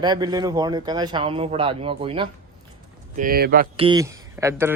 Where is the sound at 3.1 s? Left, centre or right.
Right.